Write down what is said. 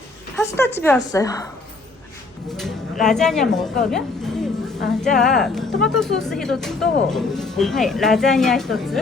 파스타집에 왔어요. 라자냐 먹을까 그러면? 아, 자, 토마토 소스 一つと、はい、ラザニア一つ。